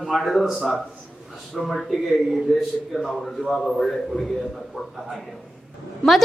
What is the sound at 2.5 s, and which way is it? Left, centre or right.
Speech, centre.